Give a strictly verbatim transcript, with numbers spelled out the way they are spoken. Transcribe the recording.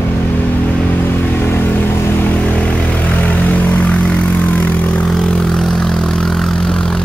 (no speech)